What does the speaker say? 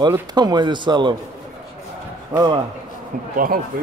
Olha o tamanho desse salão. Olha lá, um palco aí.